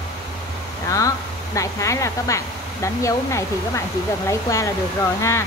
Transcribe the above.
Đó, đại khái là các bạn đánh dấu này thì các bạn chỉ cần lấy qua là được rồi ha.